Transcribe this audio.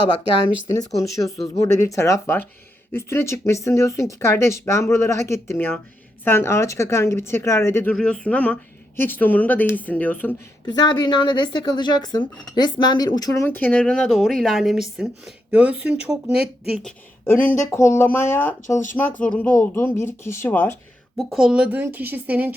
Bak gelmişsiniz, konuşuyorsunuz. Burada bir taraf var. Üstüne çıkmışsın, diyorsun ki kardeş ben buraları hak ettim ya. Sen ağaç kakan gibi tekrar ede duruyorsun ama hiç de umurumda değilsin diyorsun. Güzel birinden de destek alacaksın. Resmen bir uçurumun kenarına doğru ilerlemişsin. Göğsün çok net dik. Önünde kollamaya çalışmak zorunda olduğun bir kişi var. Bu kolladığın kişi senin.